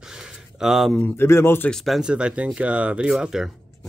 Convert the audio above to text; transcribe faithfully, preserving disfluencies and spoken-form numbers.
Um, it'd be the most expensive, I think, uh, video out there.